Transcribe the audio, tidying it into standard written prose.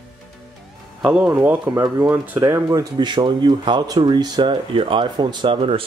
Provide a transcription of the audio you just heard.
Hello and welcome everyone. Today I'm going to be showing you how to reset your iPhone 7 or